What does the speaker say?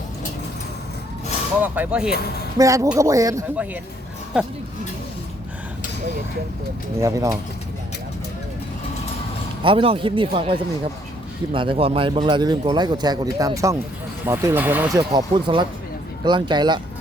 เพราะว่าข่อยบ่เห็น แม่นผมก็บ่เห็น ข่อยบ่เห็น บ่เห็นเครื่องเปิด นี่ครับพี่น้อง เอาพี่น้องคลิปนี้ฝากไว้สำหรับครับ คลิปหน้าจะพอไหมเบื้องแล้วอย่าลืมกดไลค์กดแชร์กดติดตามช่องหมอตุ้ยลำเพลินน้องเชื่อขอบคุณสำหรับกำลังใจละ